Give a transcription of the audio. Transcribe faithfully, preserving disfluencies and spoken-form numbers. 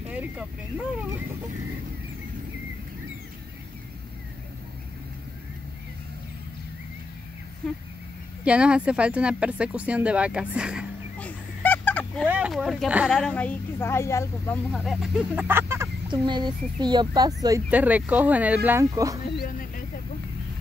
Erika, primero. Ya nos hace falta una persecución de vacas. Huevos. Porque pararon ahí, quizás hay algo, vamos a ver. Tú me dices si yo paso y te recojo en el blanco.